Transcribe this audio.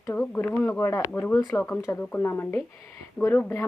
గురువులను కూడా గురువుల శ్లోకం చదువుకుందామండి. గురు.